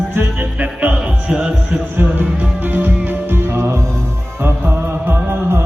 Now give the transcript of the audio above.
เธอจะเป็นเธอเธอ ฮ่าฮ่าฮ่าฮ่า。